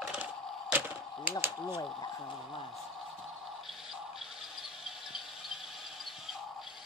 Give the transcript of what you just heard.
លុបមួយដាក់ក្នុងនេះមក។